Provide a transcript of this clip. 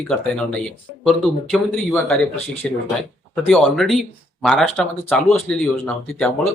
करता येणार नाहीये. परंतु मुख्यमंत्री युवा कार्य प्रशिक्षण योजना आहे, तर ती ऑलरेडी महाराष्ट्रामध्ये चालू असलेली योजना होती, त्यामुळं.